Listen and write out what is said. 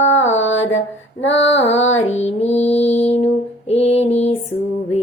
ನಾರಿ ನೀನು ಎನಿಸುವೆ.